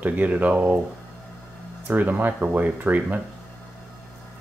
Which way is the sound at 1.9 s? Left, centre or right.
Right.